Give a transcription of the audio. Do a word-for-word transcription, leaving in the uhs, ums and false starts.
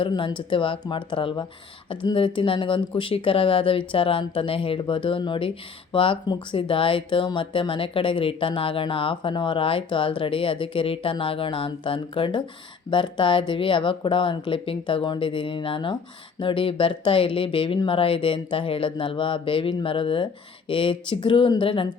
ನನ್ನ ಜೊತೆ ವಾಕ್ ಮಾಡ್ತಾರಲ್ವ, ಅದೊಂದು ರೀತಿ ನನಗೊಂದು ಖುಷಿಕರವಾದ ವಿಚಾರ ಅಂತಲೇ ಹೇಳ್ಬೋದು. ನೋಡಿ, ವಾಕ್ ಮುಗಿಸಿದ್ದಾಯಿತು. ಮತ್ತು ಮನೆ ಕಡೆಗೆ ರಿಟರ್ನ್ ಆಗೋಣ, half an hour ಆಯಿತು ಆಲ್ರೆಡಿ, ಅದಕ್ಕೆ ರಿಟರ್ನ್ ಆಗೋಣ ಅಂತ ಅಂದ್ಕೊಂಡು ಬರ್ತಾ ಇದ್ದೀವಿ. ಅವಾಗ ಕೂಡ ಒಂದು ಕ್ಲಿಪ್ಪಿಂಗ್ ತೊಗೊಂಡಿದ್ದೀನಿ ನಾನು. ನೋಡಿ, ಬರ್ತಾ ಇಲ್ಲಿ ಬೇವಿನ ಮರ ಇದೆ ಅಂತ ಹೇಳಿದ್ನಲ್ವ, ಬೇವಿನ ಮರದ ಏ ಚಿಗುರು ಅಂದರೆ ನಂಗೆ.